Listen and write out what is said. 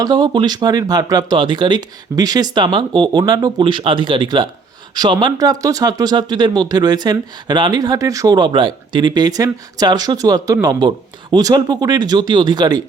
Malda police ফাঁড়ির ভারপ্রাপ্ত আধিকারিক বিশেষ তামাং ও অন্যান্য পুলিশ আধিকারিকরা। সম্মানপ্রাপ্ত ছাত্রছাত্রীদের মধ্যে রয়েছেন রানীরহাটের সৌরভ রায়, তিনি পেয়েছেন 474 নম্বর। উছলপুকুরের জ্যোতি অধিকারী,